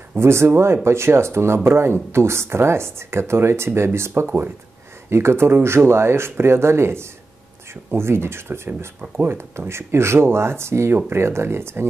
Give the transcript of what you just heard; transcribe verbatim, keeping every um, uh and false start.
Вызывай почасту на брань ту страсть, которая тебя беспокоит и которую желаешь преодолеть. Еще увидеть, что тебя беспокоит, а потом еще и желать ее преодолеть, а не